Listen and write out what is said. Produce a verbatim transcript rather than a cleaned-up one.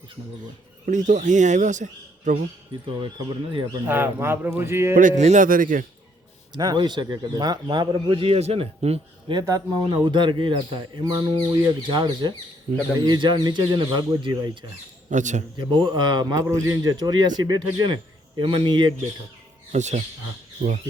કૃષ્ણ ભગવાન. પણ એ તો અહીંયા આવ્યા છે પ્રભુ. એ તો હવે ખબર નથી આપણને. હા, મહાપ્રભુજીએ પણ એક લીલા તરીકે. ના, હોઈ શકે કદાચ. મહા- મહાપ્રભુજીએ છે ને હમ પ્રેત આત્માઓના ઉદ્ધાર કર્યા હતા. એમાંનું એક ઝાડ છે, એ ઝાડ નીચે છે ને ભાગવતજી વાંચ્યા. અચ્છા. જે બહુ અ, મહાપ્રભુજીની જે ચોર્યાસી બેઠક છે ને, એમાંની એક બેઠક. અચ્છા. હા. વાહ.